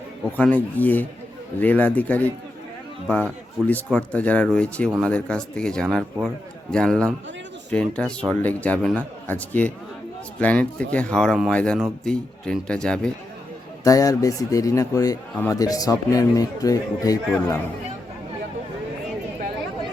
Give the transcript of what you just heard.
ওখানে গিয়ে রেল আধিকারিক বা পুলিশ কর্তা যারা রয়েছে ওনাদের কাছ থেকে জানার পর জানলাম ট্রেনটা সল্টলেক যাবে না, আজকে এসপ্ল্যানেড থেকে হাওড়া ময়দান অবধিই ট্রেনটা যাবে। তাই আর বেশি দেরি না করে আমাদের স্বপ্নের মেট্রোয় উঠেই পড়লাম।